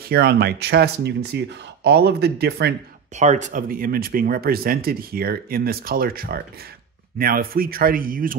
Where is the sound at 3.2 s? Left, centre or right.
Right.